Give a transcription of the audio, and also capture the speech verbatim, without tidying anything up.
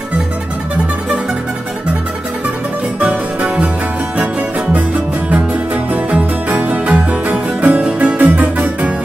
(no speech)